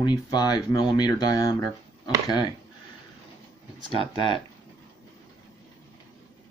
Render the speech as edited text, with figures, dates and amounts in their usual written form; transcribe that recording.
25 millimeter diameter. Okay. It's got that.